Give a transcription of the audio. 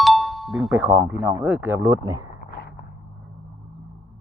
ดึงไปคลองพี่น้องเอ้ยเกือบหลุดนี่